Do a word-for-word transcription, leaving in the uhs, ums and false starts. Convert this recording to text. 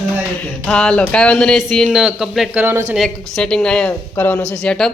હા, હાલો, કાંઈ વાંધો નહીં. સીન કમ્પ્લીટ કરવાનો છે ને એક સેટિંગ અહીંયા કરવાનો છે સેટઅપ.